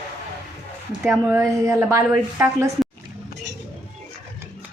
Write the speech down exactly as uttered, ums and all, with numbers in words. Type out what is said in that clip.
त्यामुळं ह्याला बालवाडीत टाकलंच.